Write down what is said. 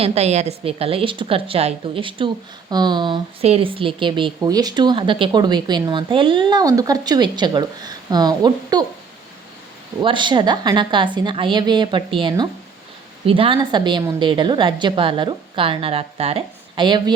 ತಯಾರಿಸಬೇಕಲ್ಲ, ಎಷ್ಟು ಖರ್ಚಾಯಿತು, ಎಷ್ಟು ಸೇರಿಸಲಿಕ್ಕೆ ಬೇಕು, ಎಷ್ಟು ಅದಕ್ಕೆ ಕೊಡಬೇಕು ಎನ್ನುವಂಥ ಎಲ್ಲ ಒಂದು ಖರ್ಚು ವೆಚ್ಚಗಳು, ಒಟ್ಟು ವರ್ಷದ ಹಣಕಾಸಿನ ಆಯವ್ಯಯ ಪಟ್ಟಿಯನ್ನು ವಿಧಾನಸಭೆಯ ಮುಂದೆ ಇಡಲು ರಾಜ್ಯಪಾಲರು ಕಾರಣರಾಗ್ತಾರೆ. ಆಯವ್ಯಯ.